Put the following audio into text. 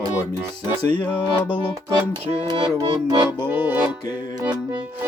Місяць яблуком червонобоким.